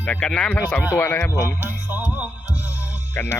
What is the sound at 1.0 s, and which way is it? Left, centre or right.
Speech, left.